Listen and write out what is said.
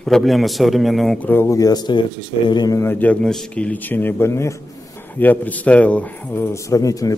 Проблемой современной онкологии остается своевременная диагностика и лечение больных. Я представил сравнительный